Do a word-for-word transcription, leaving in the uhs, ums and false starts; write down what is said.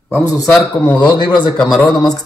Vamos a usar como dos libras de camarón, nomás que